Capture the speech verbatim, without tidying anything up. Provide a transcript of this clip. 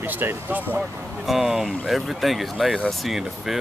State at this point? Um, everything is nice. I see in the field.